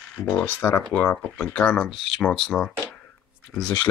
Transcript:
Bo stara była popękana dosyć mocno. Ze